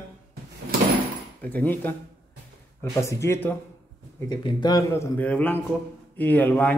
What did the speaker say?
Pequeñita. El pasillito, hay que pintarlo también de blanco. Y el baño.